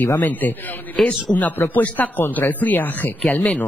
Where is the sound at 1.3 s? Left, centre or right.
Left.